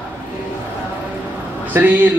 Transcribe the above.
Shri.